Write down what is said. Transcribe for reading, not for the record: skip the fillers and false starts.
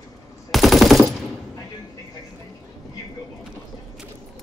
I don't think I can make it. You go on, Master.